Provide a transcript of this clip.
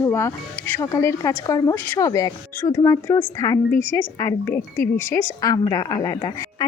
ধোয়া, সকালের কাজকর্ম সব এক, শুধুমাত্র স্থান বিশেষ আর ব্যক্তি বিশেষ আমরা আলাদা।